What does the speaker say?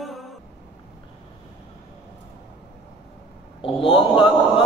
الله أكبر.